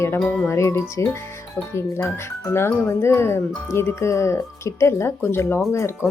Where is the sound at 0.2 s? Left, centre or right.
Centre.